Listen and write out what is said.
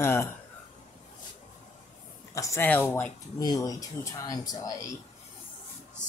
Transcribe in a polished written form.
I fell like really 2 times already.